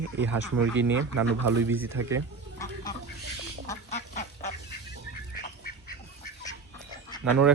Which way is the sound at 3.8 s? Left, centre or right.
Left.